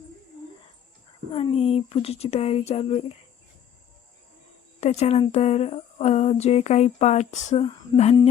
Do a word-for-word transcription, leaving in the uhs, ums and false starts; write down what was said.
आणि पूजेची तयारी चालू आहे. त्याच्यानंतर जे काही पाच धान्य.